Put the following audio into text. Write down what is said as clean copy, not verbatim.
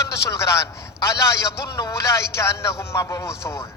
சொல்கிறான், அலா யதுன்னு உலாயிக அன்னஹும் மப்ஊசூன்.